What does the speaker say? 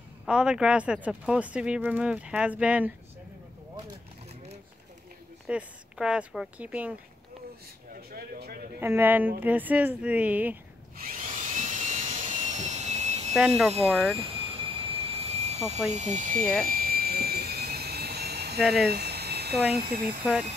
All the grass that's supposed to be removed has been. This grass we're keeping. And then this is the bendaboard. Hopefully you can see it. That is going to be put